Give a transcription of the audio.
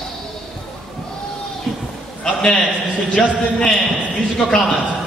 Up next, Mr. Justin Nance, musical comments.